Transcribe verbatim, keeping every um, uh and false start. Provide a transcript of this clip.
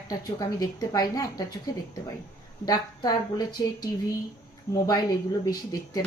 একটা চোখ আমি দেখতে পাই না, একটা চোখে দেখতে পাই। ডাক্তার বলেছে টিভি, মোবাইল এগুলো বেশি দেখতে।